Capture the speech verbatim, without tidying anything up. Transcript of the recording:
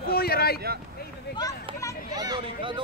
Voor je rijdt. Ga door, ga door.